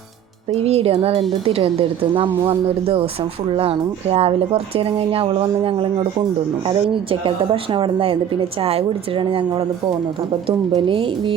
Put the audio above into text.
അപ്പോൾ ഈ വീഡിയോ എന്ന് പറയുന്നത് തിരുവനന്തപുരത്ത് നിന്ന് അമ്മ വന്നൊരു ദിവസം ഫുള്ളാണ്. രാവിലെ കുറച്ച് നേരം കഴിഞ്ഞ് അവൾ വന്ന് ഞങ്ങളിങ്ങോട്ട് കൊണ്ടുവന്നു. അത് കഴിഞ്ഞ് ഉച്ചക്കലത്തെ ഭക്ഷണം അവിടെ നിന്നായിരുന്നു. പിന്നെ ചായ കുടിച്ചിട്ടാണ് ഞങ്ങൾ അവിടെ നിന്ന് പോകുന്നത്. അപ്പോൾ തുമ്പന്.